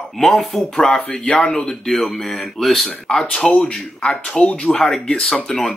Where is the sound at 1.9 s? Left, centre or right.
Centre.